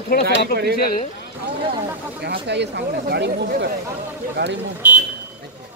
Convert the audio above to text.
थोड़ा सा आप लोग पीछे यहाँ से आइए, सामने गाड़ी मूव कर, गाड़ी मूव कर। देखिए।